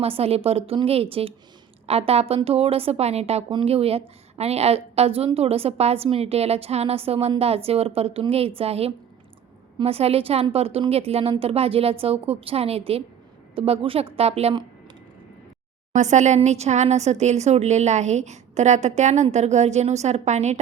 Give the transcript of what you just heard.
मसाले परतून घ्यायचे. आता आपण थोडंसं पाणी टाकून घेऊयात आणि अजून थोडंसं 5 मिनिटे याला छान असं मंद आचेवर परतून घ्यायचं आहे. मसाले छान परतून घेतल्यानंतर भाजीला चव खूप छान येते. तर बघू शकता, आपल्या मसाल्यांनी छान असं तेल सोडलेलं आहे. तर आता त्यानंतर गरजेनुसार पाणी.